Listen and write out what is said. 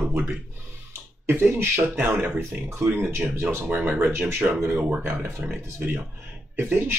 It would be. If they didn't shut down everything, including the gyms, you notice I'm wearing my red gym shirt, I'm going to go work out after I make this video. If they didn't